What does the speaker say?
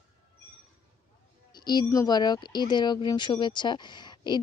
ঈদ মোবারক, ঈদের অগ্রিম শুভেচ্ছা। ঈদ।